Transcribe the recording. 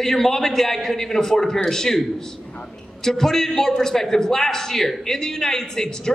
Your mom and dad couldn't even afford a pair of shoes. To put it in more perspective, last year in the United States,